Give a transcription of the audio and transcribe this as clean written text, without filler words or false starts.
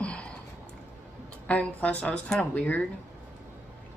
And plus, I was kind of weird.